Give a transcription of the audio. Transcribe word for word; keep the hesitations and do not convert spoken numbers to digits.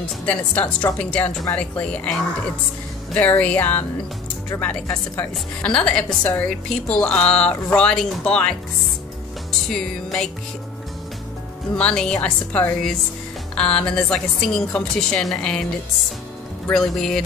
Then it starts dropping down dramatically, and it's very um, dramatic, I suppose. Another episode, people are riding bikes to make money, I suppose, um, and there's like a singing competition, and it's really weird.